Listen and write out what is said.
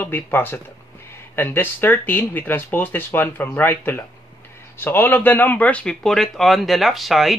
Be positive. And this 13, we transpose this one from right to left. So all of the numbers, we put it on the left side.